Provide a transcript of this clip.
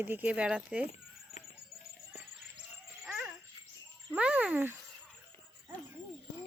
এদিকে বেড়াতে। মা।